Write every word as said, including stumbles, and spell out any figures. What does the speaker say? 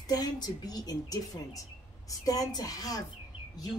Stand to be indifferent. Stand to have you.